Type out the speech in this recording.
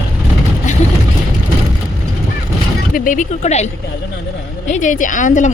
Baby crocodile. এই যে, এই যে, Angela.